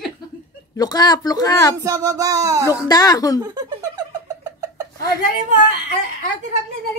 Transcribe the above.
Look up, look up. Tingin sa baba. Look down. Oh, dali mo. Ate Rabli, dali.